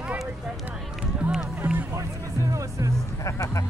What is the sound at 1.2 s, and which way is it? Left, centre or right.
Music, centre.